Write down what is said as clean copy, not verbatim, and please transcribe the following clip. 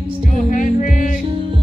Go, Henry!